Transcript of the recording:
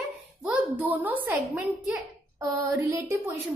वो दोनों सेगमेंट के रिलेटिव पोजीशन।